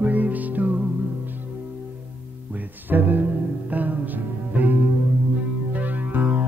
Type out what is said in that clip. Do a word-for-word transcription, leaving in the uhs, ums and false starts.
Gravestones with seven thousand names.